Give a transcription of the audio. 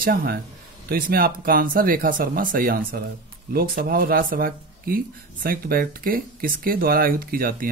हैं? तो इसमें आपका आंसर रेखा शर्मा सही आंसर है। लोकसभा और राज्यसभा की संयुक्त बैठकें किसके द्वारा आयोजित की जाती हैं?